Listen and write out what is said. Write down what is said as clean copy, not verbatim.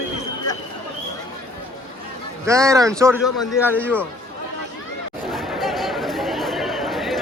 જય રણછોડ. જો મંદિર આવી જુઓ.